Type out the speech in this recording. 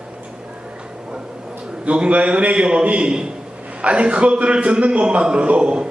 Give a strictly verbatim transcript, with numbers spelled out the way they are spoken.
누군가의 은혜 경험이, 아니, 그것들을 듣는 것만으로도.